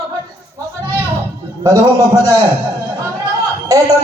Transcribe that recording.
બધું મફત આયા. એ.